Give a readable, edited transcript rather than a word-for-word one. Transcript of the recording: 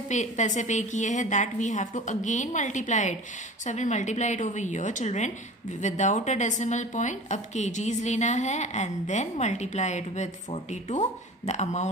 पैसे पे किए हैं, that we have to again multiply it. So I will multiply it over here children without a decimal point. अब kgs लेना है and then multiply it with 42, the amount.